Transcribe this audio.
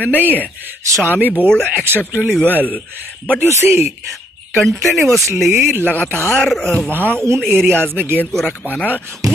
नहीं है। Shami bowled exceptionally well, but you see continuously लगातार वहां उन एरियाज में गेंद को रख पाना।